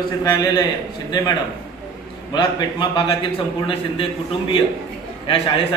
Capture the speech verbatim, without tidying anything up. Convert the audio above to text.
उपस्थित राहिलेले आहे शिंदे मॅडम, मुळात पेटमाप भागातील संपूर्ण शिंदे कुटुंबीय या शाळेसाठी.